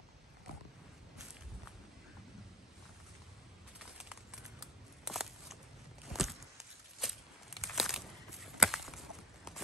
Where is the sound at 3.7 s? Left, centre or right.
Centre.